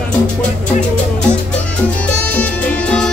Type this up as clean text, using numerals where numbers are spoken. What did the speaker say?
Cuatro codos.